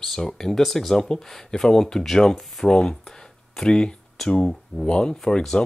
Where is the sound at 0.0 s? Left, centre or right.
Centre.